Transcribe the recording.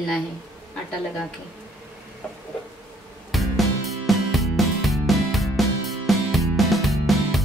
है आटा लगा के।